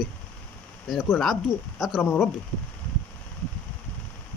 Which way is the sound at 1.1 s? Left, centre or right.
Centre.